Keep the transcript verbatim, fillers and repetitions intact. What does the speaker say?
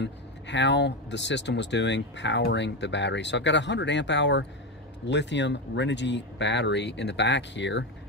How the system was doing powering the battery. So I've got a hundred amp hour lithium Renogy battery in the back here.